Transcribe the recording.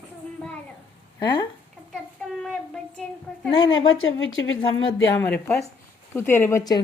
संभालो. हाँ? तब तक तुम मैं बच्चे को. नहीं, बच्चे बच्चे भी मत दे हमारे पास, तू तेरे बच्चे.